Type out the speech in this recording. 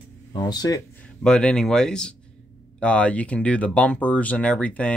I don't see it. But anyways, you can do the bumpers and everything.